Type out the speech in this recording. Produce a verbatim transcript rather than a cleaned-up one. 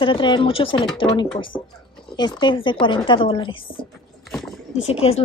A traer muchos electrónicos. Este es de cuarenta dólares. Dice que es